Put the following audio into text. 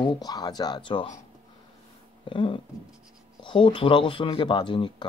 과자죠. 호두라고 쓰는 게 맞으니까.